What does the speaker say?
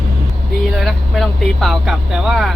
ดีเลยนะ ไม่ต้องตีเปล่ากลับแต่ว่า